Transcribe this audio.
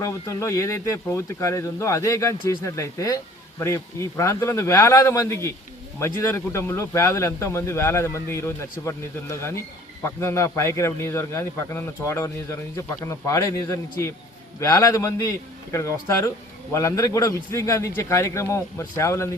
ప్రభుత్వంలో ఏదైతే ప్రభుత్వ కాలేజ్ ఉందో అదే కానీ చేసినట్లయితే మరి ఈ ప్రాంతంలో వేలాది మందికి మధ్యతరగతి కుటుంబంలో పేదలు ఎంతోమంది వేలాది మంది ఈరోజు నర్సీపట్నం నియోజకవర్గంలో కానీ, పక్కనున్న పాయకరావు నియోజకవర్గం కానీ, పక్కనున్న చోడవరం నియోజకవర్గం నుంచి, పక్కన పాడే నియోజకవర్గం నుంచి వేలాది మంది ఇక్కడికి వస్తారు. వాళ్ళందరికీ కూడా ఉచితంగా అందించే కార్యక్రమం మరి సేవలు అందించే.